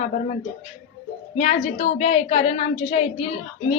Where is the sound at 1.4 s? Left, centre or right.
Left.